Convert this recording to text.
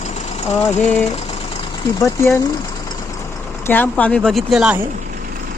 हे Tibetan camp आम्ही बघितलेला आहे.